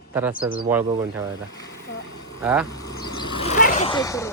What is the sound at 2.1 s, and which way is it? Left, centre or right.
Vehicle, left.